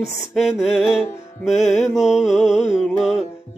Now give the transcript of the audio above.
Sen hemen ağla.